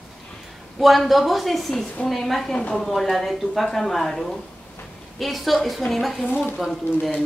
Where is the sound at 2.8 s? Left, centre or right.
Centre.